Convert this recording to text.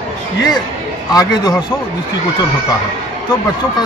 ये आगे जो है सो दृष्टिगोचर होता है। तो बच्चों का।